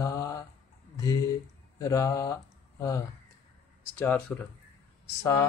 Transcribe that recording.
धा, धे, रा, आ, चार सुर। सा।